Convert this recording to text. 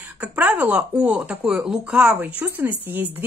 Как правило, у такой лукавой чувственности есть две